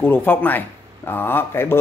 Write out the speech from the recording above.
Cu đồ phốc này. Đó, cái bơ.